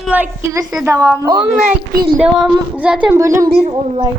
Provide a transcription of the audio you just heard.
Like gelirse devamı. 10 like değil, devam zaten bölüm 1 10 like.